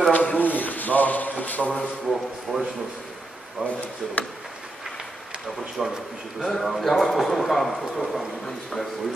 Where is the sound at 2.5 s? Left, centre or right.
Centre.